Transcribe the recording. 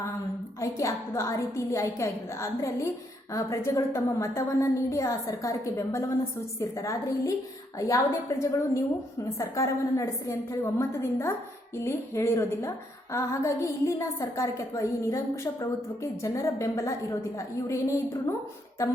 ಆಯ್ಕೆ ಆಗ್ತದೋ ಆ ರೀತಿ ಇಲ್ಲಿ ಆಯ್ಕೆ ಆಗಿರೋದು. ಅಂದರೆ ಅಲ್ಲಿ ಪ್ರಜೆಗಳು ತಮ್ಮ ಮತವನ್ನು ನೀಡಿ ಆ ಸರ್ಕಾರಕ್ಕೆ ಬೆಂಬಲವನ್ನು ಸೂಚಿಸಿರ್ತಾರೆ. ಆದರೆ ಇಲ್ಲಿ ಯಾವುದೇ ಪ್ರಜೆಗಳು ನೀವು ಸರ್ಕಾರವನ್ನು ನಡೆಸ್ರಿ ಅಂಥೇಳಿ ಒಮ್ಮತದಿಂದ ಇಲ್ಲಿ ಹೇಳಿರೋದಿಲ್ಲ. ಹಾಗಾಗಿ ಇಲ್ಲಿನ ಸರ್ಕಾರಕ್ಕೆ ಅಥವಾ ಈ ನಿರಂಕುಶ ಪ್ರಭುತ್ವಕ್ಕೆ ಜನರ ಬೆಂಬಲ ಇರೋದಿಲ್ಲ. ಇವರೇನೇ ಇದ್ರೂ ತಮ್ಮ.